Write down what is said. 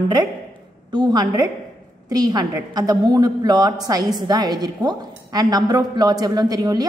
100, 200, 300 அந்த மூணு plot size தான் எழுதியிருக்கோம். And number of plots எவ்வளோன்னு தெரியும் இல்லையா?